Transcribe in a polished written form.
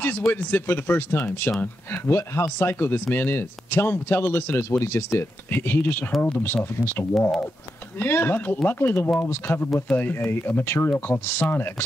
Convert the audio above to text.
Just witnessed it for the first time, Sean. How psycho this man is. Tell the listeners what he just did. He just hurled himself against a wall. Yeah. Luckily, the wall was covered with a material called Sonex.